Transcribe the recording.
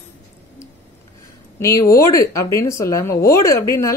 நீ ஓடு அப்படின்னு சொல்லாம ஓடு அப்படின்னாலே.